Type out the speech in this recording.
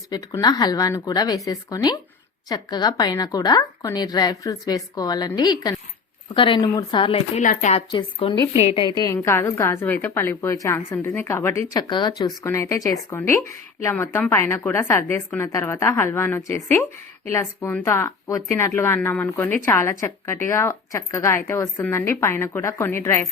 పెట్టుకున్న హల్వాను కూడా వేసేసుకొని చక్కగా పైన కూడా కొన్ని డ్రై ఫ్రూట్స్ వేసుకోవాలండి. ఇక్కడ ఒక 2-3 సార్లు అయితే ఇలా ట్యాప్ చేసుకోండి. ప్లేట్ అయితే ఏం కాదు, గాజు అయితే పలిగిపోయే ఛాన్స్ ఉంటుంది కాబట్టి చక్కగా చూసుకుని అయితే చేసుకోండి. ఇలా మొత్తం పైన కూడా సర్దేసుకున్న తర్వాత హల్వాను వచ్చేసి ఇలా స్పూన్తో ఒత్తినట్లుగా అన్నాం అనుకోండి, చాలా చక్కగా అయితే వస్తుందండి. పైన కూడా కొన్ని డ్రై